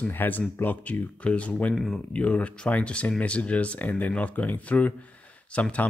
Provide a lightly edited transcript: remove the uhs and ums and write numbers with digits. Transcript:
Hasn't blocked you, because when you're trying to send messages and they're not going through, sometimes